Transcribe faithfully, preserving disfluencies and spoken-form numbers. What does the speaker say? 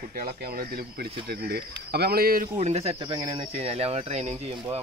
കുട്ടികളൊക്കെ നമ്മൾ ഇതിൽ പിടിച്ചിട്ടുണ്ട്. അപ്പോൾ നമ്മൾ ഈ ഒരു കൂടിന്റെ സെറ്റപ്പ് എങ്ങനെയാണെന്ന് വെച്ച് കഴിഞ്ഞാൽ നമ്മൾ ട്രെയിനിങ് ചെയ്യുമ്പോൾ.